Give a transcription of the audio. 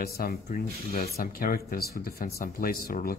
Some characters who defend some place or.